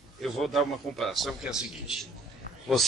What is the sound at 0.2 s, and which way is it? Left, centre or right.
Speech, centre.